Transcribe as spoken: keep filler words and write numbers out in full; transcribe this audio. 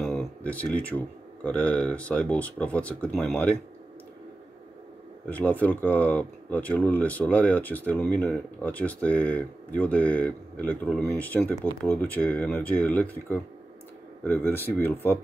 De siliciu care să aibă o suprafață cât mai mare. Deci, la fel ca la celulele solare, aceste lumine, aceste diode electroluminescente pot produce energie electrică reversibil, fapt.